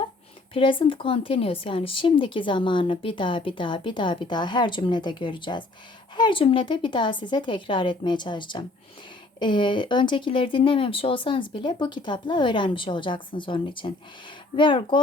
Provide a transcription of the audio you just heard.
Present continuous, yani şimdiki zamanı bir daha bir daha bir daha bir daha her cümlede göreceğiz. Her cümlede bir daha size tekrar etmeye çalışacağım. Öncekileri dinlememiş olsanız bile bu kitapla öğrenmiş olacaksınız onun için. We are.